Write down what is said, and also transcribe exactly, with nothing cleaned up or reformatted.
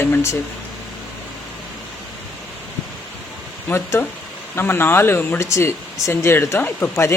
Diamond shape. மொத்தம் நம்ம நாலு முடிச்சு செஞ்சு எடுத்தோம். இப்போ பதி.